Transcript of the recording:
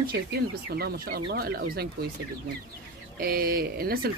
شايفين بسم الله ما شاء الله الأوزان كويسة جدا. الناس اللي.